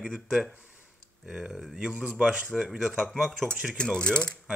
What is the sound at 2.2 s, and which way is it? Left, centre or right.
Speech, centre.